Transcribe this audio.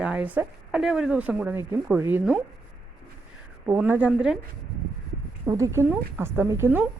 ആയുസ് അല്ലെ ഒരു ദിവസം കൂടെ നിൽക്കും, കൊഴിയുന്നു. പൂർണ്ണചന്ദ്രൻ ഉദിക്കുന്നു, അസ്തമിക്കുന്നു.